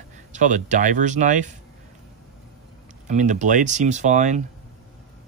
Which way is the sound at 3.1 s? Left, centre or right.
Centre.